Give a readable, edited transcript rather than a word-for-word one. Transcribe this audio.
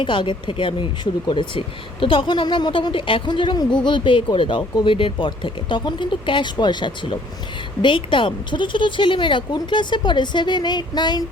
আগের থেকে আমি শুরু করেছি। তো তখন আমরা মোটামুটি, এখন যেরকম গুগল পে করে দাও কোভিডের পর থেকে, তখন কিন্তু ক্যাশ পয়সা ছিল। দেখতাম ছোটো ছোটো ছেলেমেয়েরা কোন ক্লাসে পড়ে, 7, 8, 9।